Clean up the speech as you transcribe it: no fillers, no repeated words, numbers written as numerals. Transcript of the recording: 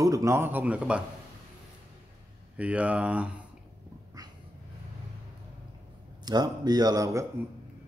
Cứu được nó không nè các bạn. Thì đó, bây giờ là.